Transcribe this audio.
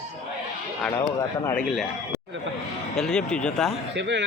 ఆడ ఒక అతను అడిగిలే. ఎంత చెప్తావు జత? చెప్పిన.